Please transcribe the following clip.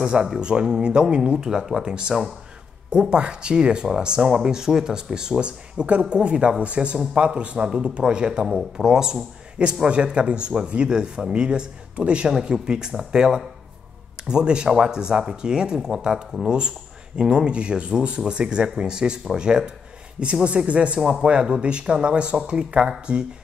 A Deus. Olha, me dá um minuto da tua atenção, compartilhe essa oração, abençoe outras pessoas. Eu quero convidar você a ser um patrocinador do Projeto Amor Próximo, esse projeto que abençoa vidas e famílias. Estou deixando aqui o Pix na tela, vou deixar o WhatsApp aqui, entre em contato conosco, em nome de Jesus, se você quiser conhecer esse projeto. E se você quiser ser um apoiador deste canal, é só clicar aqui.